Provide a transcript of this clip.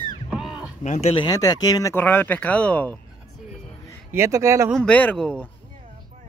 Más inteligente, aquí viene a correr el pescado. Sí. Y esto que es un vergo.